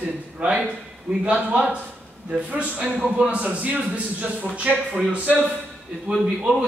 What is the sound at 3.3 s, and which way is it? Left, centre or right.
A man's voice, right.